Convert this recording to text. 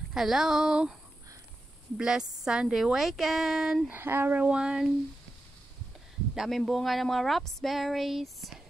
Hello! Blessed Sunday weekend, everyone! Daming bunga ng mga raspberries.